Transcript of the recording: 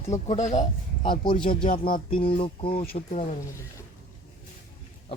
1 লক্ষ টাকা, আর পরিচর্যা আপনার 3,70,000-এর মতো।